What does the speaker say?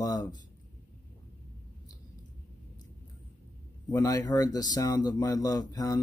Love. When I heard the sound of my love pounding.